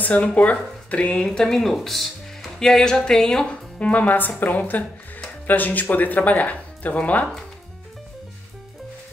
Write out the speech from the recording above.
Por 30 minutos. E aí eu já tenho uma massa pronta pra gente poder trabalhar. Então vamos lá?